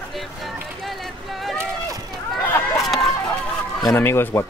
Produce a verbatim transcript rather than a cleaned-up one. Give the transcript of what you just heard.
Vean, amigos,